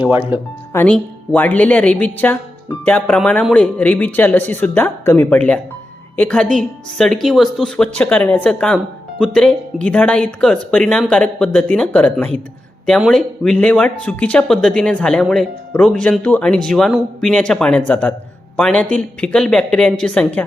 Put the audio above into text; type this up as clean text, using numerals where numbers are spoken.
वाढलं आणि वाढलेल्या रेबीजच्या त्या प्रमाणामुळे रेबीजच्या लसीसुद्धा कमी पडल्या. एखादी सडकी वस्तू स्वच्छ करण्याचं काम कुत्रे गिधाडा इतकंच परिणामकारक पद्धतीनं करत नाहीत. त्यामुळे विल्हेवाट चुकीच्या पद्धतीने झाल्यामुळे रोगजंतू आणि जीवाणू पिण्याच्या पाण्यात जातात. पाण्यातील फिकल बॅक्टेरियांची संख्या.